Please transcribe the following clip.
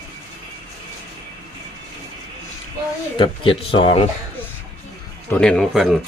กับ72ตัวเน้นของเพิ่น